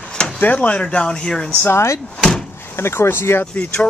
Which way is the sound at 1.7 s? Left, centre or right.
Left.